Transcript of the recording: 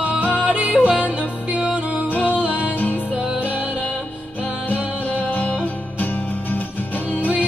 Party when the funeral ends. Da, da, da, da, da, da. And we